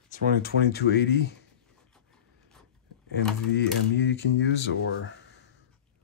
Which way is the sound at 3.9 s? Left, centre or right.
Left.